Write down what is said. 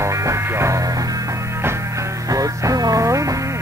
Gone, was gone.